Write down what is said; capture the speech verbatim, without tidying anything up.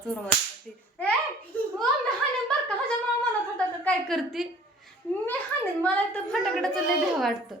चुरमुरा. ए हो, मी हाणेन बरं का. ह्याच्या मामा म्हणत होता का काय करते, मी हाणेन. मला तर फटाकड्याचं लय भ्या वाटतं.